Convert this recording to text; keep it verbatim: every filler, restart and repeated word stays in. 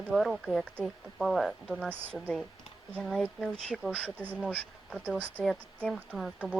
Два роки, як ти попала до нас сюди. Я навіть не очікував, що ти зможеш протистояти тим, хто над тобою.